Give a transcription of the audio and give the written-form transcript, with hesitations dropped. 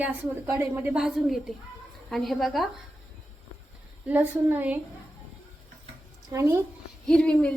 गॅसवर कढईमध्ये भाजून घेते. आणि हे बघा, लसूण आहे आणि हिरवी मिरची.